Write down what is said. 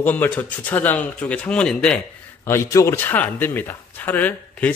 건물 저 주차장 쪽에 창문인데 이쪽으로 차 안 됩니다. 차를 대지.